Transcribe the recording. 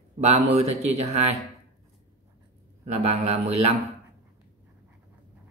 30 ta chia cho 2 là bằng là 15.